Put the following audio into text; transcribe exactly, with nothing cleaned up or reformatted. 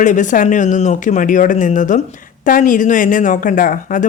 ഇബസാറിനെ ഒന്ന് നോക്കി മടിയോടെ നിന്നതും താൻ ഇരുന്നു, എന്നെ നോക്കണ്ട, അത്.